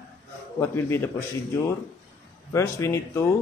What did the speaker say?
What will be the procedure? First, we need to